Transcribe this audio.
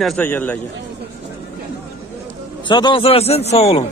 Narsa ekanlarga. Savdongizni bersin, sog' bo'ling.